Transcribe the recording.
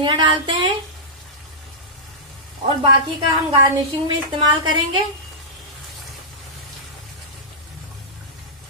डालते हैं और बाकी का हम गार्निशिंग में इस्तेमाल करेंगे।